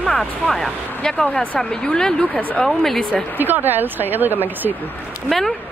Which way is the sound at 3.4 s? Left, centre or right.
Right.